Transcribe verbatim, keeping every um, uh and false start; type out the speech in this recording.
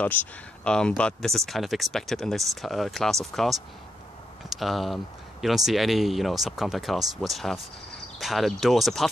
Such. Um, but this is kind of expected in this uh, class of cars. Um, you don't see any, you know, subcompact cars which have padded doors, apart.